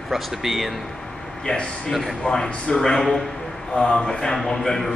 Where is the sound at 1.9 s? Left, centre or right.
Centre.